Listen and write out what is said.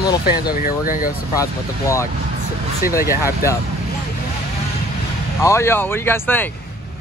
Little fans over here, we're gonna go surprise them with the vlog. Let's see if they get hyped up. All y'all, what do you guys think?